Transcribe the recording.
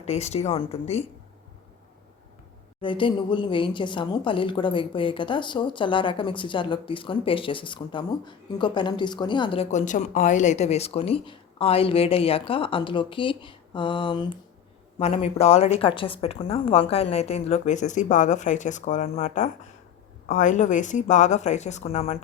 టేస్టీగా ఉంటుంది. అయితే నువ్వుల్ని వేయించేసాము, పల్లీలు కూడా వేగిపోయాయి కదా. సో చల్లారాక మిక్సీ జార్లోకి తీసుకొని పేస్ట్ చేసేసుకుంటాము. ఇంకో పెనం తీసుకొని అందులో కొంచెం ఆయిల్ అయితే వేసుకొని, ఆయిల్ వేడయ్యాక అందులోకి మనం ఇప్పుడు ఆల్రెడీ కట్ చేసి పెట్టుకున్న వంకాయలను అయితే ఇందులోకి వేసేసి బాగా ఫ్రై చేసుకోవాలన్నమాట. ఆయిల్లో వేసి బాగా ఫ్రై చేసుకున్నామంటే.